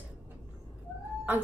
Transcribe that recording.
Ang